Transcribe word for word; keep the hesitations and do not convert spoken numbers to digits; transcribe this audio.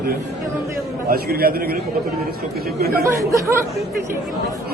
Yolunda yolunda. Ayşegül geldiğine göre kapatabiliriz. Çok teşekkür ederim. Tamam, teşekkür ederim.